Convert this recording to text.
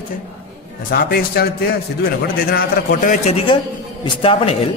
දැන් සාපේක්ෂ චලිතය සිදු වෙනකොට දෙදෙනා අතර කොට වෙච්ච දිග විස්ථාපනය L.